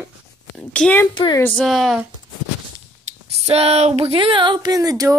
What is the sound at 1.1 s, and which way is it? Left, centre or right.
Speech, left.